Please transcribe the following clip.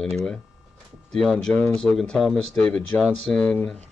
Anyway. Deion Jones, Logan Thomas, David Johnson.